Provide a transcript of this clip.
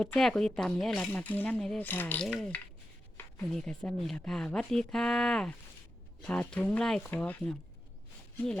ดแชร์กดติดตามให้ยายรัดมักมีน้ำในเด้อค่ะเด้อ มื้อนี้ก็ส่ำนี้ล่ะค่ะหวัดดีค่ะ ผ้าถุงลายขอพี่น้อง มี